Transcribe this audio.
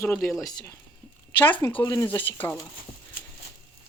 Розродилася. Час ніколи не засікала.